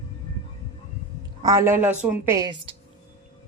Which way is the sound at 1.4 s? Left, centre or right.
Centre.